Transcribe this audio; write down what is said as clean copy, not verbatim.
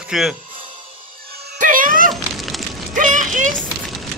Der ist.